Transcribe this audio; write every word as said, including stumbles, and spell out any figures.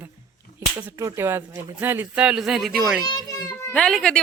हे कसं टोटे वाजवायला. झाली, चालू झाली दिवाळी. झाली का दिवाळी?